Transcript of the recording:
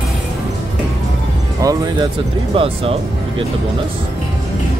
Alright, that's a 3 bar sell. We get the bonus.